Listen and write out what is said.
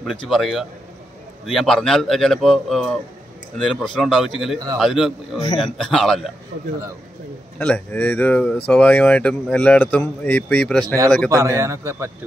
വിളിച്ച് പറയുക. ഇത് ഞാൻ പറഞ്ഞാൽ ചിലപ്പോൾ എന്തെങ്കിലും പ്രശ്നം ഉണ്ടാവിച്ചെങ്കിൽ അതിന് ഞാൻ ആളല്ല. അല്ലേ? ഇത് സ്വാഭാവികമായിട്ടും എല്ലായിടത്തും ഇപ്പൊ ഈ പ്രശ്നങ്ങളൊക്കെ തന്നെയാണ്. പറയാനൊക്കെ പറ്റും.